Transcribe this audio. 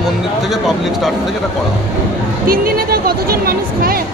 মন্দির থেকে public start থেকে এটা করা হয়। 3 দিনে তার কতজন মানুষ খায়?